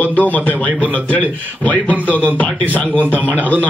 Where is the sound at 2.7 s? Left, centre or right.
Left.